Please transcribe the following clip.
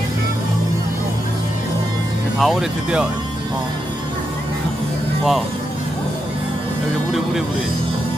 바울에 드디어 와, 여기 물이.